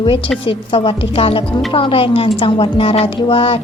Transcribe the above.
เวชสิทธิสวัสดิการและคุ้มครองแรงงานจังหวัดนราธิวาส